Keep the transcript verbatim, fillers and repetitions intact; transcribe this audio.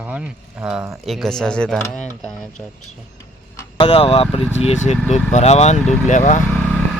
હા, એ ઘસાશે તાન. હવે આપણે જઈએ છીએ દૂધ ભરાવા ને દૂધ લેવા.